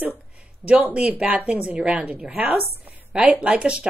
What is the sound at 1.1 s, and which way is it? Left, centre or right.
A woman's voice, right.